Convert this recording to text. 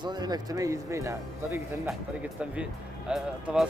انك تميز بينها، طريقة النحت، طريقة التنفيذ، تفاصيل.